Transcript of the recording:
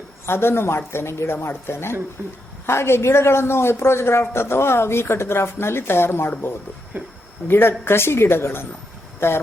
ಅದನ್ನು ಮಾಡ್ತೇನೆ, ಗಿಡ ಮಾಡ್ತೇನೆ. ಹಾಗೆ ಗಿಡಗಳನ್ನು ಎಪ್ರೋಚ್ ಗ್ರಾಫ್ಟ್ ಅಥವಾ ವಿ ಕಟ್ ಗ್ರಾಫ್ಟ್ನಲ್ಲಿ ತಯಾರು ಮಾಡಬಹುದು. ಕಸಿ ಗಿಡಗಳನ್ನು ತಯಾರು.